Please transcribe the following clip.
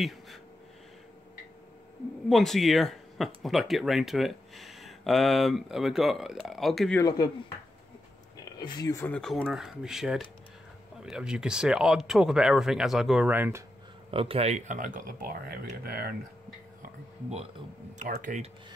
Once a year when I get round to it. I'll give you like a view from the corner of my shed. As you can see, I'll talk about everything as I go around. Okay, and I got the bar area there and arcade.